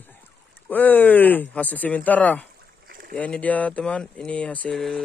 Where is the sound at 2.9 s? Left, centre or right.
Right.